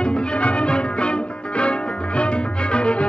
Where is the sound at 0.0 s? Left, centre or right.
Left.